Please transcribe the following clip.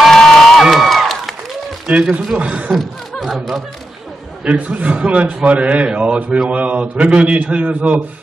예, 이렇게 소중한 감사합니다. 예, 이렇게 소중한 주말에 저희 영화 돌연변이 찾으셔서.